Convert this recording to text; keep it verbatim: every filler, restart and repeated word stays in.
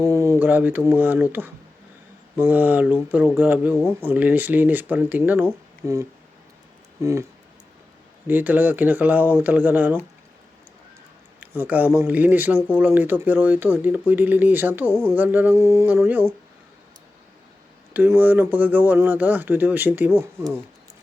Grabe itong mga ano to. Mga lum, pero grabe oh. Ang linis-linis pa rin tingnan oh. Hmm. Hmm. Di talaga kinakalawang talaga na ano. Mga kaamang, linis lang kulang nito, pero ito hindi na pwede linisan to oh. Ang ganda ng ano niya oh. Ito yung mga ng paggagawa na ta, twenty-five sentimo. Oh.